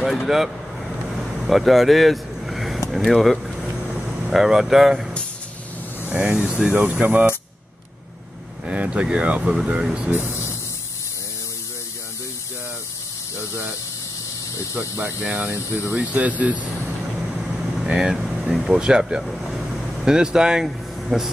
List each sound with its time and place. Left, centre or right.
0.0 s vehicle: centre
4.3 s speech: centre
6.2 s speech: centre
8.6 s speech: centre
10.2 s a sound: left
13.5 s a sound: right
14.7 s speech: right
15.2 s speech: centre
17.2 s vehicle: centre
18.5 s speech: centre
19.2 s vehicle: centre
20.1 s speech: centre